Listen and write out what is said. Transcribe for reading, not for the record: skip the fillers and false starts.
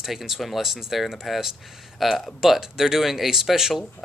Taken swim lessons there in the past. But they're doing a special.